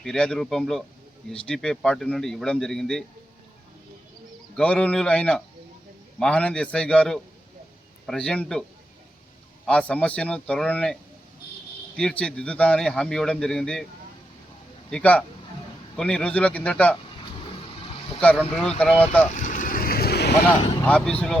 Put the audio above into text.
ఫిర్యాదు రూపంలో SDPI party నుండి ఇవ్వడం జరిగింది. గౌరవనీయులు అయిన మహానంది ఎస్ఐ గారు ప్రజెంట్ ఆ సమస్యను త్వరలోనే తీర్చిదిద్దుతానని హామీ ఇవ్వడం జరిగింది. ఇక కొన్ని రోజుల కిందట ఒక 2 రోజుల తర్వాత మన ఆఫీసులో.